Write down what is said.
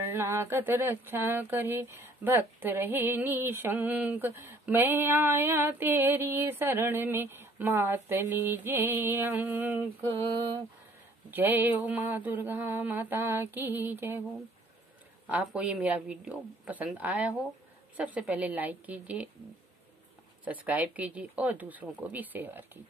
शरणागत रक्षा करे, भक्त रहे निशंक। मैं आया तेरी शरण में, मात लीजिए अंक। जय हो माँ दुर्गा माता की जय हो। आपको ये मेरा वीडियो पसंद आया हो, सबसे पहले लाइक कीजिए, सब्सक्राइब कीजिए और दूसरों को भी शेयर कीजिए।